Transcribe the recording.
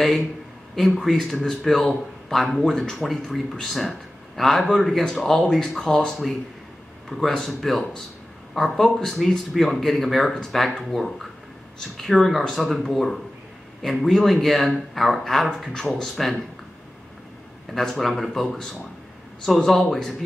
Increased in this bill by more than 23%. And I voted against all these costly progressive bills. Our focus needs to be on getting Americans back to work, securing our southern border, and reeling in our out-of-control spending. And that's what I'm going to focus on. So as always, if you